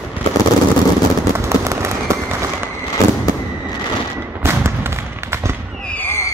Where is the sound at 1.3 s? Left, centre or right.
Right.